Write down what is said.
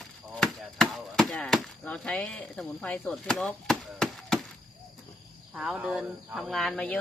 อ๋อแค่เท้าเหรอ จ้ะเราใช้สมุนไพรสดพี่นพ เออ เท้าเดินทำงานมาเยอะ